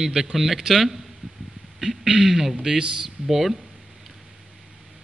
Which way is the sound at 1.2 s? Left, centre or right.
Right.